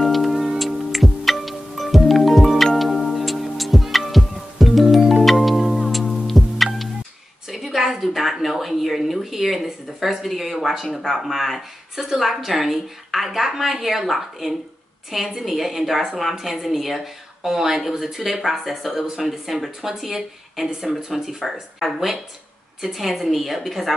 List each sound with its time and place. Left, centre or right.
0.0 s music: centre
7.5 s a sound: centre
11.2 s a woman's voice: centre